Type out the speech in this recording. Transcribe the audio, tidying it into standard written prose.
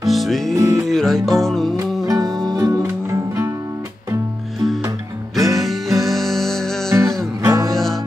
Sviraj onu gde je moja.